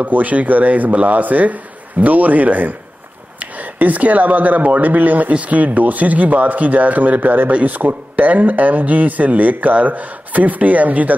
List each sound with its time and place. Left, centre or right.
0.0 s speech: right